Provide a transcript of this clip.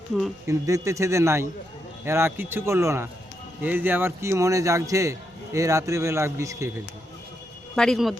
কিন্তু দেখতেছে যে নাই, এরা কিচ্ছু করলো না। এই যে আবার কি মনে জাগছে, এই রাত্রেবেলা বিষ খেয়ে ফেলছে। বাড়ির মধ্যে।